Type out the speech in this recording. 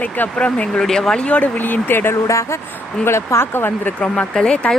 அப்புறம் எங்களுடைய வழியோடு விழியின் தேடலூடாக உங்களை பார்க்க வந்திருக்கிறோம் மக்களே.